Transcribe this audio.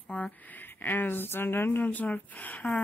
For is the